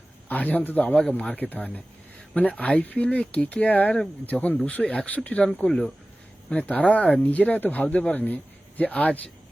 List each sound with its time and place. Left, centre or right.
0.3 s speech: left
1.4 s speech: left
5.6 s speech: centre
6.5 s speech: left